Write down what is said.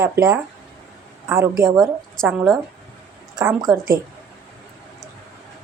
आपल्या आरोग्यावर चांगलं काम करते.